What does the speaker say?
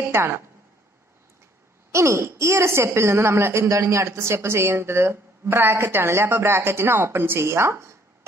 8 ആണ്. ഇനി ഈ ഒരു സ്റ്റെപ്പിൽ നിന്ന് നമ്മൾ എന്താണ് ഇനി അടുത്ത സ്റ്റെപ്പ് ചെയ്യേണ്ടത്? ബ്രാക്കറ്റ് ആണല്ലേ. അപ്പൊ ബ്രാക്കറ്റിനെ ഓപ്പൺ ചെയ്യുക.